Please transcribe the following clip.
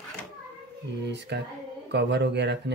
ये इसका कवर हो गया रखने।